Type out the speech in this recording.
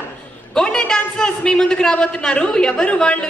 Golden dancers మీ ముందుకు రాబోతున్నారు. ఎవరు వాళ్ళు?